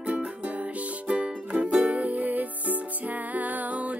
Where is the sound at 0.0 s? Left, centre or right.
Right.